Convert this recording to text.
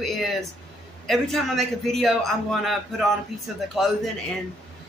Is every time I make a video, I'm going to put on a piece of the clothing and